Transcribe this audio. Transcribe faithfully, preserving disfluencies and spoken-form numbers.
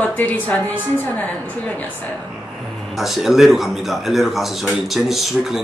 것들이 저한테 신선한 훈련이었어요. 다시 엘에이로 갑니다. 엘에이로 가서 저희 제니 스트리클랜드.